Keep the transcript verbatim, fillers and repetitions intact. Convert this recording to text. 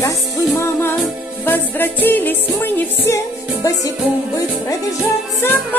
Здравствуй, мама, возвратились мы не все, босиком бы пробежаться.